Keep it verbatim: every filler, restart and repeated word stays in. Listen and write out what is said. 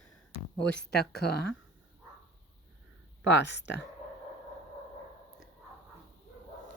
Ось така паста.